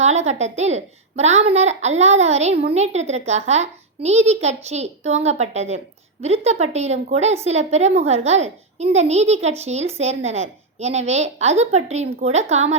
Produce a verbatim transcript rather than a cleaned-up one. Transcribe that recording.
காலகட்டத்தில் பிராமணர் அல்லாதவரின் முன்னேற்றத்திற்காக நீதி கட்சி துவங்கப்பட்டது. விருத்தப்பட்டியிலும் கூட சில பிரமுகர்கள் இந்த நீதி கட்சியில் சேர்ந்தனர். எனவே அது பற்றியும் கூட காம.